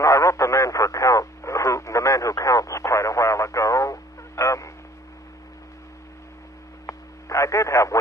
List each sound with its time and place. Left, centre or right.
0.0 s radio: left
6.9 s radio: left